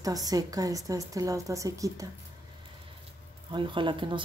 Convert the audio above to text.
Está seca, esta de este lado está sequita. Ay, ojalá que no se